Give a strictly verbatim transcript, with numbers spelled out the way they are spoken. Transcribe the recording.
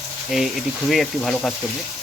এই এটি খুবই একটি ভালো কাজ করবে।